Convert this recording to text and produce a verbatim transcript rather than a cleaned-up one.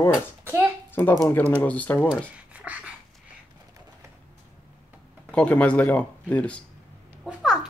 Wars? Quê? Você não tava falando que era um negócio do Star Wars? Qual que é mais legal deles? O pato.